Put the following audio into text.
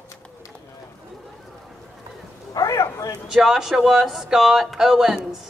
Joshua Scott Owens.